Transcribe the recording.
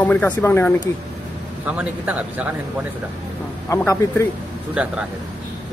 Komunikasi Bang dengan Niki? Sama Nikita nggak bisa kan, handphonenya sudah. Sama Kak Fitri? Sudah terakhir.